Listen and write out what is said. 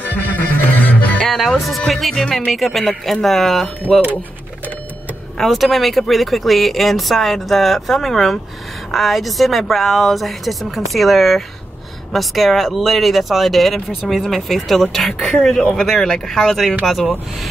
And I was just quickly doing my makeup in the, whoa. I was doing my makeup really quickly inside the filming room. I just did my brows, I did some concealer, mascara, literally that's all I did, and for some reason my face still looked darker over there. Like, how is that even possible?